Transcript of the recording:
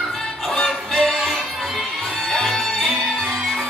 I was made for me and you.